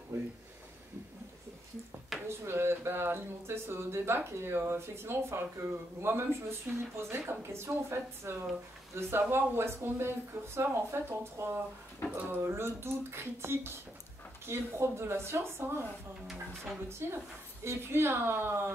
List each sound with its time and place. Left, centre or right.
2.2 s speech: right
12.2 s speech: right
12.4 s speech: right
17.0 s speech: right